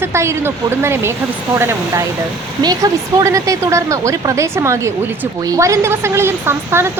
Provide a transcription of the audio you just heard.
ായിരുന്നു പൊടുന്നനെ മേഘവിസ്ഫോടനമുണ്ടായത്. മേഘവിസ്ഫോടനത്തെ തുടർന്ന് ഒരു പ്രദേശമാകെ ഒലിച്ചുപോയി. വരും ദിവസങ്ങളിലും സംസ്ഥാനത്ത്